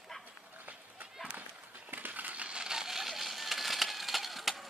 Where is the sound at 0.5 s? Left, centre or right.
Right.